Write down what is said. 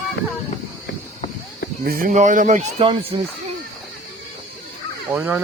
Bizimle oynamak ister misiniz? Oyun.